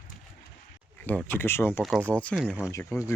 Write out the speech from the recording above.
Так, тільки що я вам показував цей міганчик. Ось.